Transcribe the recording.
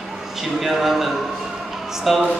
Чемпионата стал.